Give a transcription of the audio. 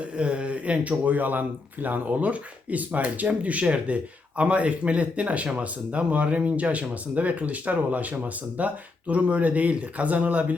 En çok oyu alan filan olur. İsmail Cem düşerdi. Ama Ekmeleddin aşamasında, Muharrem İnce aşamasında ve Kılıçdaroğlu aşamasında durum öyle değildi. Kazanılabilir.